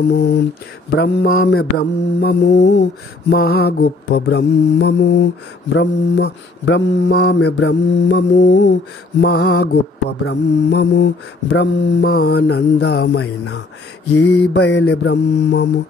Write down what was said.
బ్రహ్మమే బ్రహ్మము మహా గొప్ప బ్రహ్మము, బ్రహ్మమే బ్రహ్మము మహా గొప్ప బ్రహ్మము, బ్రహ్మానందమైన ఈ బయలు బ్రహ్మము.